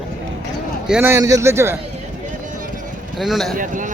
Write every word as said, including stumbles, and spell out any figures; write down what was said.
ఏనా, ఎన్ని జతలు తెచ్చావా? రెండు ఉన్నాయా?